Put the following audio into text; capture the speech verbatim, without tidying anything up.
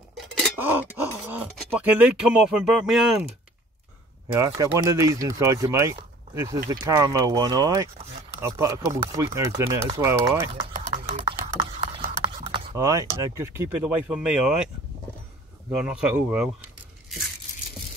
Oh, oh, fucking lid come off and burnt my hand. Yeah, get one of these inside you, mate. This is the caramel one, alright? Yeah. I'll put a couple of sweeteners in it as well, alright? Yeah, alright, now just keep it away from me, alright? Don't knock it over.